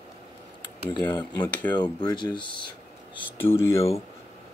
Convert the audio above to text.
We got Mikal Bridges Studio.